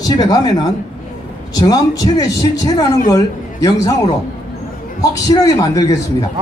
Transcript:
집에 가면은 정암철의 실체라는 걸 영상으로 확실하게 만들겠습니다.